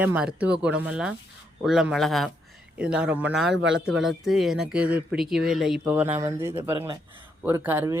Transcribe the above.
மருத்துவ குணமெல்லாம் உள்ள மிளகா. இது நான் ரொம்ப நாள் வளர்த்து வளர்த்து எனக்கு இது பிடிக்கவே இல்லை. இப்போ நான் வந்து இதை பாருங்களேன், ஒரு கருவே.